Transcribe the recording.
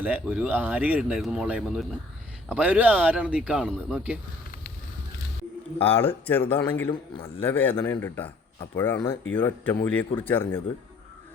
ഒരു ആര് കയറിയിട്ടുണ്ടായിരുന്നു മുളയമെന്ന്. അപ്പോൾ ഒരു ആരാണ് ഈ കാണുന്നത് നോക്കിയേ. ആള് ചെറുതാണെങ്കിലും നല്ല വേദനയുണ്ട് കേട്ടാ. അപ്പോഴാണ് ഈ ഒരു ഒറ്റമൂലിയെക്കുറിച്ച് അറിഞ്ഞത്.